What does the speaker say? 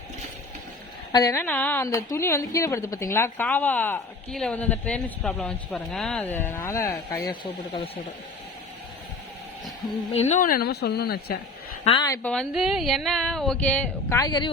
அது என்னன்னா அந்த துணி வந்து கீழே படுத்து பார்த்தீங்களா, காவா கீழே வந்து அந்த ட்ரைனேஜ் ப்ராப்ளம் வந்துச்சு பாருங்க. அதனால கையை சோப்பு கதை சொல்கிறேன். இன்னொன்று என்னமோ சொல்லணும்னு நினச்சேன். இப்போ வந்து என்ன, ஓகே காய்கறி.